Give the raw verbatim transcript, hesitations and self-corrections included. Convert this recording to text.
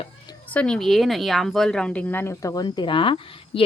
So ನೀವು ಏನು ಈ ಆಮ್ಹೋಲ್ ರೌಂಡಿಂಗ್ನ ನೀವು ತೊಗೊತೀರಾ.